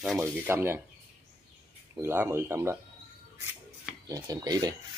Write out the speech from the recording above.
Nó 10 cái căm nha, 10 lá 10 căm đó. Xem kỹ đi.